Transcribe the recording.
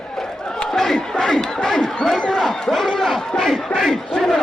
Tie, tie, tie, ஒரு முறை, ஒரு முறை, டை, டை, சூப்பரா.